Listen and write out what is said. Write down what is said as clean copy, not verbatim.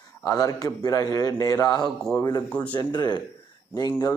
அதற்கு பிறகு நேராக கோவிலுக்குள் சென்று நீங்கள்